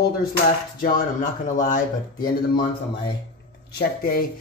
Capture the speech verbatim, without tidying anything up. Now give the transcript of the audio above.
Holders left, John, I'm not gonna lie, but at the end of the month on my check day,